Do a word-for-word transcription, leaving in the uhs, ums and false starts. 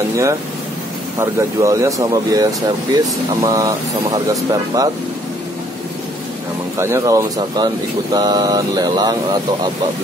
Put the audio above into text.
Harga jualnya sama biaya servis sama sama harga spare part. Nah, makanya kalau misalkan ikutan lelang atau apa.